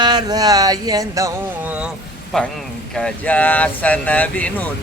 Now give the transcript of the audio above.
నారాయణం పంకజాసన విను.